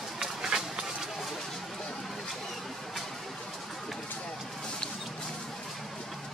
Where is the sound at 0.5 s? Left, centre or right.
Centre.